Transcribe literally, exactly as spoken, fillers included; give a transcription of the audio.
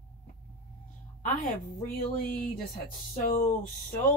I have really just had so, so